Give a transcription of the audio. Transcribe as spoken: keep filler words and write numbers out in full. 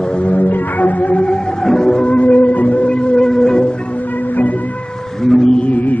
می.